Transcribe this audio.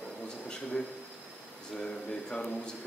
המוזיקה שלי זה בעיקר מוזיקה.